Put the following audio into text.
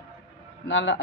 நல்லா.